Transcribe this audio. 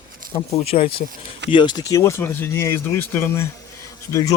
Там, виходить, є ось такі отвори з однієї і з другої сторони. Сюди.